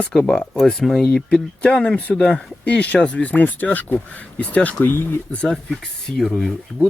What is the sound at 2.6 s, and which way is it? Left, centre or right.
Speech, left.